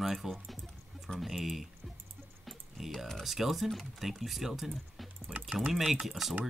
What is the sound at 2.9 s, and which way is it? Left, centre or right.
Speech, centre.